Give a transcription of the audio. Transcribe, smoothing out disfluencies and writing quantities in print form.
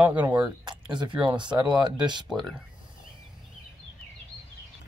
Not going to work is if you're on a satellite dish splitter.